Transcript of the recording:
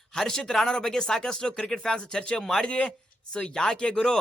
ಹರ್ಷಿತ್ ರಾಣಾರ ಬಗ್ಗೆ ಸಾಕಷ್ಟು cricket fans ಚರ್ಚೆ ಮಾಡಿದ್ವಿ. ಸೊ ಯಾಕೆ ಗುರು?